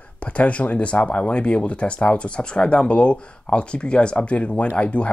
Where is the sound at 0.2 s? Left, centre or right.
Left.